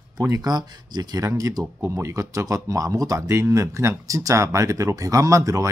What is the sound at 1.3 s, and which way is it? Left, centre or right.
Speech, right.